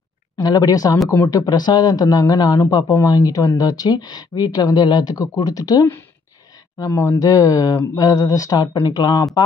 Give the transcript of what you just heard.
நல்லபடியாக சாமி கும்பிட்டு பிரசாதம் தந்தாங்க. நானும் பாப்பாவும் வாங்கிட்டு வந்தாச்சு. வீட்டில் வந்து எல்லாத்துக்கும் கொடுத்துட்டு நம்ம வந்து விரதத்தை ஸ்டார்ட் பண்ணிக்கலாம்.